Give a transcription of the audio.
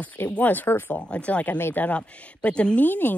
It was hurtful. It's not like I made that up. But the meaning